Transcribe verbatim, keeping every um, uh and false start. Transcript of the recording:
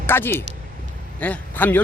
까지, 예, 밤.